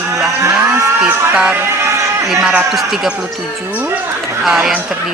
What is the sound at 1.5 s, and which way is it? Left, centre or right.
Music, right.